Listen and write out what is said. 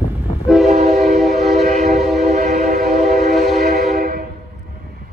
(no speech)